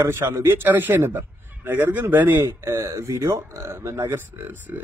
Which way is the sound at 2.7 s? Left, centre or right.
Right.